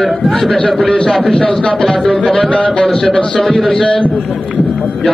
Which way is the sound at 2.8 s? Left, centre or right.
Centre.